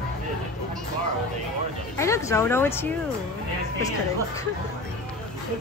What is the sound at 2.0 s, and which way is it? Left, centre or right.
Speech, centre.